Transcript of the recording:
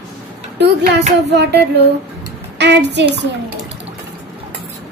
2 glass of వాటర్లో add చేసేయండి.